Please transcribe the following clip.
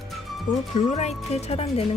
그리고 blue light 차단되는.